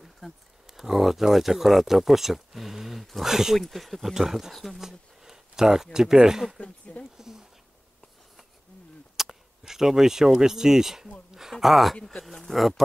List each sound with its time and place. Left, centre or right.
0.2 s speech: centre
0.7 s speech: centre
3.5 s speech: centre
4.5 s speech: centre
4.8 s a sound: centre
6.2 s speech: centre
6.6 s speech: left
7.2 s speech: centre
9.1 s a sound: centre
10.4 s speech: centre
12.0 s speech: left
12.3 s speech: centre